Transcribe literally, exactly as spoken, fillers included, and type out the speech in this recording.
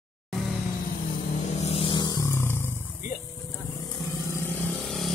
Iya.